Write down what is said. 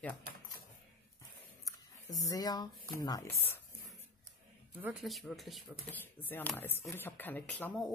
Ja. Sehr nice. Wirklich, wirklich, wirklich sehr nice. Und ich habe keine Klammer.